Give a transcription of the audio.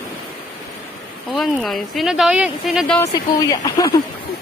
Awan nga yun. Sino daw yun? Sino daw si Kuya?